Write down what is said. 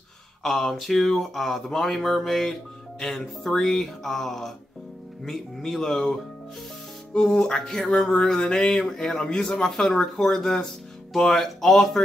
Two, the Mommy Mermaid, and three, Milo. Ooh, I can't remember the name, and I'm using my phone to record this, but all three.